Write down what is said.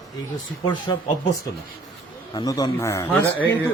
এই super shop অভ্যস্ত না। হ্যাঁ, নতুন, হ্যাঁ। ফার্স্ট কিন্তু।